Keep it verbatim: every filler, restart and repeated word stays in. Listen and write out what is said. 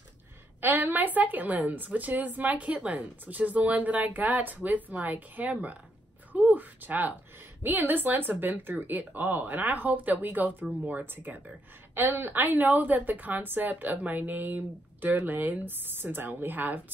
And my second lens, which is my kit lens, which is the one that I got with my camera. Whew, child. Me and this lens have been through it all, and I hope that we go through more together. And I know that the concept of my name, Derlens, since I only have